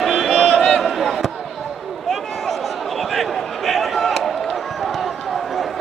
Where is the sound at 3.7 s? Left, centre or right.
Centre.